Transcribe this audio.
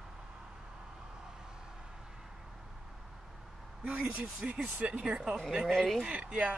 We just be sitting here all day. You ready? Yeah.